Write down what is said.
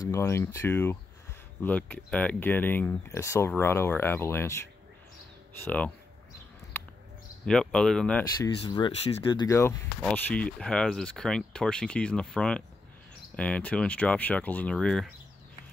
I'm going to look at getting a Silverado or Avalanche. So, yep, other than that, she's good to go. All she has is crank torsion keys in the front and 2-inch drop shackles in the rear.